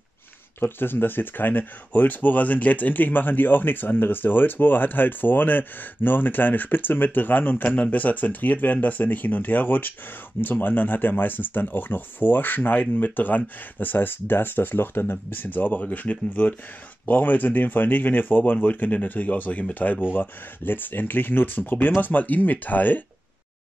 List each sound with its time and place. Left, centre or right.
0.6 s speech: left